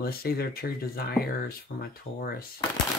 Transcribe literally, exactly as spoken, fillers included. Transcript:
Let's see their true desires for my Taurus.